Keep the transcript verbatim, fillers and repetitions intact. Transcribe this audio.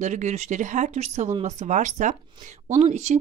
Görüşleri, her tür savunması varsa onun için.